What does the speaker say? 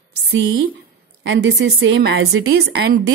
C, and this is same as it is, and